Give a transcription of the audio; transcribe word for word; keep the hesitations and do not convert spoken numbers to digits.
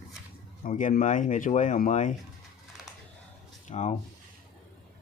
เอาเขียนไหมไม่ช่วยเอาไหม เอา